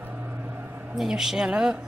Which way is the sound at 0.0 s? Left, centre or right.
Right.